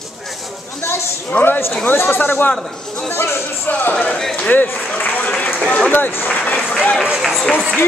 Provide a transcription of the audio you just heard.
Não deixes. Não deixes, Kiko, não deixes passar a guarda. Isso. Não deixes. Se conseguir.